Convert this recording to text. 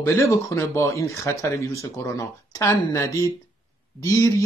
بکنه با این خطر ویروس کرونا تن ندید، دیر.